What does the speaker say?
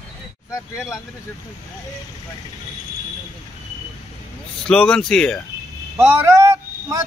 Sir పేర్లు అందరూ చెప్తున్నా. స్లోగన్స్. భారత్.